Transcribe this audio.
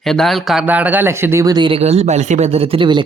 എന്നാൽ കർണാടക, ലക്ഷദ്വീപ് തീരങ്ങളിൽ മത്സ്യബന്ധനത്തിന് വിലക്ക്.